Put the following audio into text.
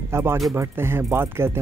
अब आगे बढ़ते हैं, बात करते हैं।